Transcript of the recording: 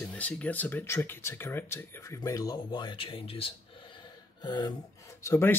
In this, it gets a bit tricky to correct it if you've made a lot of wire changes. So basically,